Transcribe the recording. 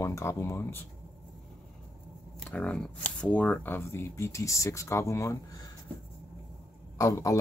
1 Gabumons. I run 4 of the BT6 Gabumon. I'll